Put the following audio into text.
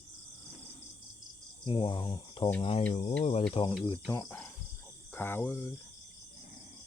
งัวท้องง่ายอยู่โอ้ยว่าจะท้องอืดเนาะ ขาวเอ้ย